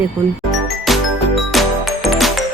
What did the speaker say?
দেখুন।